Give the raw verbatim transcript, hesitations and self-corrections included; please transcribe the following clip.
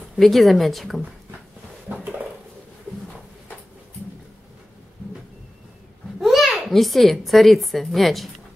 Беги за мячиком. Неси, царице, мяч.